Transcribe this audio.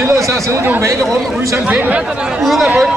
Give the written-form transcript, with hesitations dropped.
Tillade sig at sidde i det ovale rum og ryge sig en pind, uden at rykke.